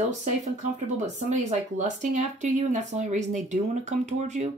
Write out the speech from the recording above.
safe and comfortable, but somebody's like lusting after you, and that's the only reason they do want to come towards you.